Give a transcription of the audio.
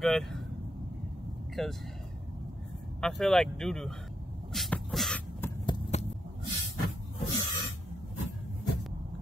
Good, because I feel like doo-doo.